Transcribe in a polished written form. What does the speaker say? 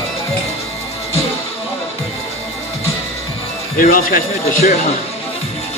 Hey, Ralph scratched me with the shirt, huh?